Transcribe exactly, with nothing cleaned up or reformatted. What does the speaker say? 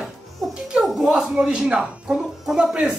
O que que eu gosto no original? Quando, quando apresenta